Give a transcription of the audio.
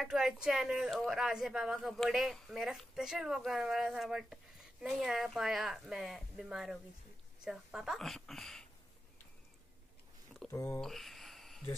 To our channel. और आज है पापा का बर्थडे। मेरा स्पेशल व्लॉग आने वाला था बट नहीं आया पाया, मैं बीमार हो गई थी। सो पापा। तो।